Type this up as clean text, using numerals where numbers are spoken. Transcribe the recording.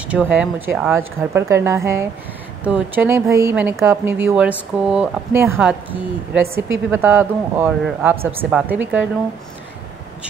जो है मुझे आज घर पर करना है। तो चलें भाई, मैंने कहा अपने व्यूअर्स को अपने हाथ की रेसिपी भी बता दूं और आप सबसे बातें भी कर लूं।